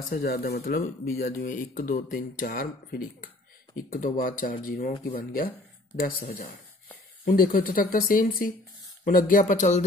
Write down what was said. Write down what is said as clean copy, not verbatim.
10,000 دا مطلب وی جیویں 1 2 3 4، فیر 1، 1 توں بعد 4 0، کی بن گیا؟ 10,000۔ ہن دیکھو، ایتھوں تک تاں سیم سی۔ ہن اگے آپاں چلدے۔